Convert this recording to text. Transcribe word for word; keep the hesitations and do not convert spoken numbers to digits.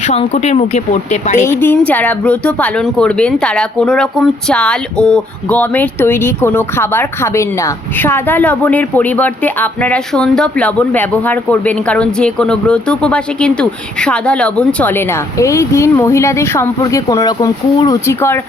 সংকটের মুখে পড়তে পারে। এই দিন যারা ব্রত পালন করবেন তারা কোনো রকম চাল ও গমের তৈরি কোনো খাবার খাবেন না। সাদা লবণের পরিবর্তে আপনারা সৈন্ধব লবণ ব্যবহার করবেন, কারণ যে কোনো ব্রত উপবাসে কিন্তু সাদা লবণ চলে না। এই দিন মহিলাদের সম্পর্কে কোনো রকম কুরুচিকর।